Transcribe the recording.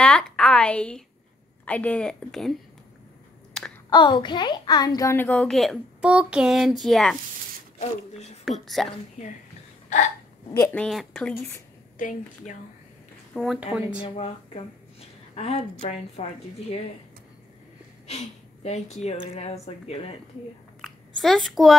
Back, I did it again. Okay, I'm gonna go get fork and yeah. Oh, there's a fork pizza down here. Get me it, please. Thank you. I want one. You're welcome. I had brain fart. Did you hear it? Thank you, and I was like giving it to you. Subscribe.